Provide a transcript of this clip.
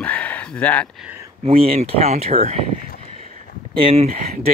That we encounter in